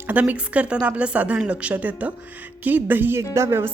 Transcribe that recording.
आता मिक्स करताना आपल्या साधारण लक्षात येतं की दही एकदा व्यवस्थित.